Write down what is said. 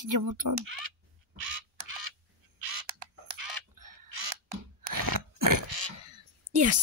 Tiga botón. Yes.